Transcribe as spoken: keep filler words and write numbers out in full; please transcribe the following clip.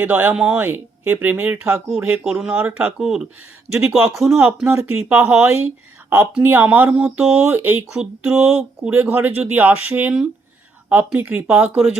দয়াময়, হে প্রেমের ঠাকুর, হে করুণার ঠাকুর, যদি কখনো আপনার কৃপা হয়, আপনি আমার মতো এই ক্ষুদ্র কুড়ে ঘরে যদি আসেন, আপনি কৃপা করে।